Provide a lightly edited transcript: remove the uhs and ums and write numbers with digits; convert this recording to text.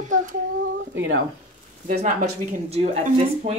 You know, there's not much we can do at this point.